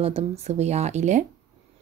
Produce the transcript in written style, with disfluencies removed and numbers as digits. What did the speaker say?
Sıvı yağ ile.